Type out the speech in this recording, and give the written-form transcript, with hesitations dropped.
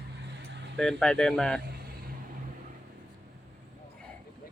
เดินไปเดินมา